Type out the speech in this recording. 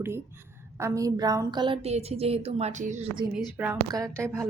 আমি brown colour দিয়েছি, যেহেতু মাটির জিনিস ব্রাউন কালারটাই ভালো।